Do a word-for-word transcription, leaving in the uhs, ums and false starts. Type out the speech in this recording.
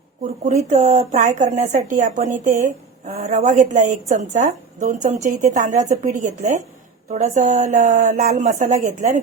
कुरकुरीत फ्राय करण्यासाठी आपण इथे रवा घेतला एक चमचा, दोन चमचे इथे तांदळाचं पीठ घेतलंय, थोडंसं लाल मसाला घेतलाय.